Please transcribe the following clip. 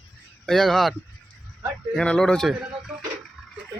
এই ঘাট, এখানে লোড হচ্ছে।